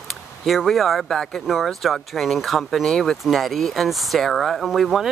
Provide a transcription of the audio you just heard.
Here we are back at Nora's Dog Training Company with Nettie and Sarah, and we wanted